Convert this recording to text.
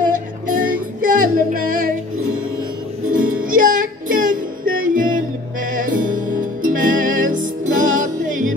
Engelmek. Jeg ikke hjelper mest.